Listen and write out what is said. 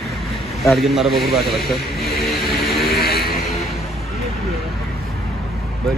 Ergin'in araba burada arkadaşlar. Böyle.